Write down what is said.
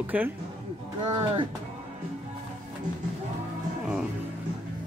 Okay. Oh.